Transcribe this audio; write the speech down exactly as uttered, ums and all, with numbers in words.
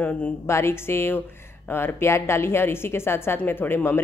बारीक सेव और प्याज डाली है। और इसी के साथ साथ मैं थोड़े ममरे।